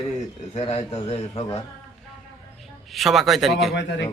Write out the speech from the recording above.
সভা কয় তারিখে?